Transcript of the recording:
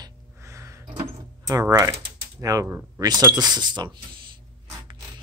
Alright, now reset the system.